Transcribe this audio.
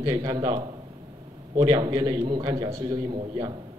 可以看到，我两边的萤幕看起来是不是就一模一样？